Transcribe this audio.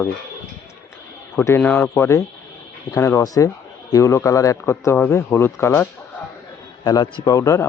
হবে। ফুটিয়ে নেওয়ার পরে এখানে রসে yellow colour add করতে হবে, হলুদ কালার, এলাচি পাউডার।